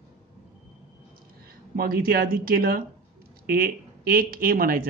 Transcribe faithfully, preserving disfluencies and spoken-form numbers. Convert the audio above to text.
मग इथे अधिक केलं, ए एक ए म्हणायचं.